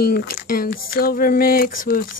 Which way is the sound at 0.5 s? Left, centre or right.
Left.